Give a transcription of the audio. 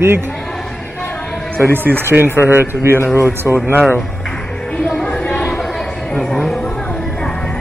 Big. So this is strange for her to be on a road so narrow.